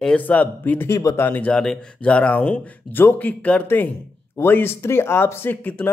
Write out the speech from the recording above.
ऐसा विधि बताने जा रहा हूं जो कि करते हैं वह स्त्री आपसे कितना।